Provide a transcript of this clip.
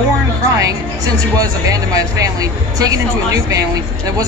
Born crying since he was abandoned by his family, taken into a new family, and wasn't.